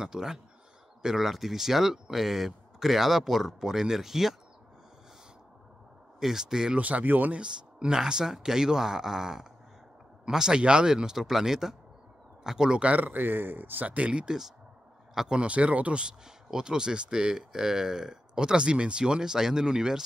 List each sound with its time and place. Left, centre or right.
0.0 s speech: centre
6.1 s speech: centre
6.8 s speech: right
7.3 s speech: right
12.7 s speech: right
13.0 s speech: right
13.8 s speech: right
14.2 s speech: centre
15.3 s speech: right
16.4 s speech: centre